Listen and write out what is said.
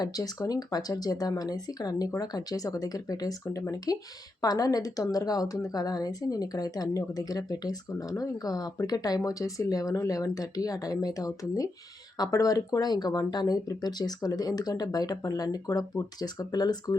Cut చేసుకొని ఇంక పచ్చడి చేద్దాం అనేసి ఇక్కడ అన్నీ కూడా కట్ చేసి ఒక దగ్గర పెట్టేసుకుంటే మనకి పని అనేది తొందరగా అవుతుంది కదా అనేసి నేను ఇక్కడైతే అన్నీ ఒక దగ్గర పెట్టేసుకున్నాను. ఇంకా అప్పటికే టైం వచ్చేసి 11, 11:30 ఆ టైం అయితే అవుతుంది. అప్పటి వరకు కూడా ఇంకా వంట అనేది ప్రిపేర్ చేసుకోలేదు. ఎందుకంటే బయట పనులన్నీ కూడా పూర్తి చేసుకో, పిల్లలు స్కూల్.